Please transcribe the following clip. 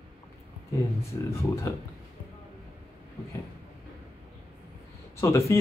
电子伏特。Okay. So the